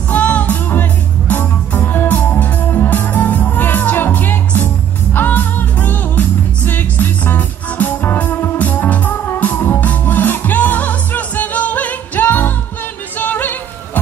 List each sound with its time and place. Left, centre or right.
0.1 s music: left